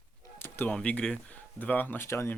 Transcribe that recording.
Tu mam wigry, dwa na ścianie.